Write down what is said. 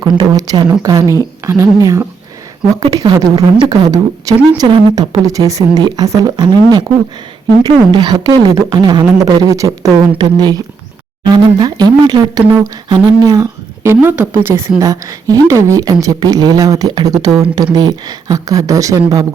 కొంటూ వచ్చాను. కానీ అనన్య ఒక్కటి కాదు, రెండు కాదు, క్షమించరాని తప్పులు చేసింది. అసలు అనన్యకు ఇంట్లో ఉండే హక్కే లేదు అని ఆనందభైరవి చెప్తూ ఉంటుంది. ఆనంద, ఏం మాట్లాడుతున్నావు? అనన్య ఎన్నో తప్పులు చేసిందా? ఏంటవి అని చెప్పి లీలావతి అడుగుతూ ఉంటుంది. అక్క, దర్శన్ బాబు.